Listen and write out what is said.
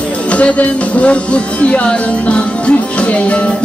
Dedem Korkut diyarından Türkiye'ye.